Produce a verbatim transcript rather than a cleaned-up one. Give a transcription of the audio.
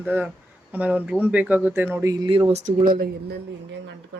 ಆಮೇಲೆ ಒಂದು ರೂಮ್ ಬೇಕಾಗುತ್ತೆ ನೋಡಿ. ಇಲ್ಲಿರೋ ವಸ್ತುಗಳೆಲ್ಲ ಎಲ್ಲೆಲ್ಲಿ ಹೆಂಗೆ ಹೆಂಗೆ ಅಂಟ್ಕೊಂಡು.